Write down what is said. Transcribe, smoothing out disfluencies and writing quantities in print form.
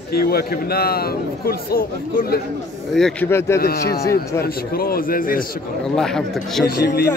كيواكبنا في كل سوق في كل ياك بعد هذاك الشيء زين تبارك الله. نشكرو جزيل الشكر. الله يحفظك، شكرا. يجيب لينا.